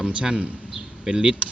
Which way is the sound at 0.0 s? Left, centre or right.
Right.